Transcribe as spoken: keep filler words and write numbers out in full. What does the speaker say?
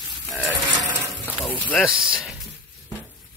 All right, close this.